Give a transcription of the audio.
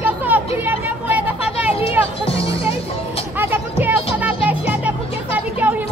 Eu sou cria, minha moeda favelinha, você não entende? Até porque eu sou da peste, até porque sabe que eu rimo.